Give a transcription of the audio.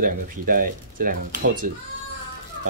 两个皮带，这两个扣子。